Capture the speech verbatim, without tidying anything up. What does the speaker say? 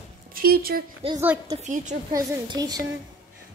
Future, this is like the future presentation.